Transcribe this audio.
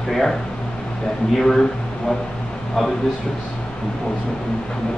Fair, that mirrored what other districts in Portsmouth and Middle.